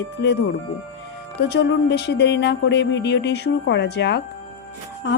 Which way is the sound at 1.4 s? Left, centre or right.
Left.